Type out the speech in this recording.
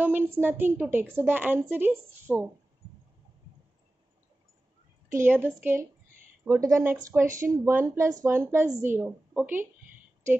Means nothing to take. So the answer is 4. Clear the scale. Go to the next question. 1 plus 1 plus 0. Okay, take.